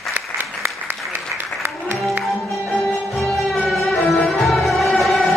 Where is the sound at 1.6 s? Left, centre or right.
Right.